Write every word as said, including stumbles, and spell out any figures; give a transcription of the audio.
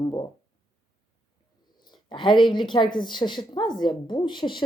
Bu. Her evlilik herkesi şaşırtmaz ya. Bu şaşırtmaz.